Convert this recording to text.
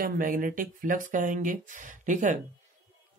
हम magnetic flux कहेंगे, ठीक है।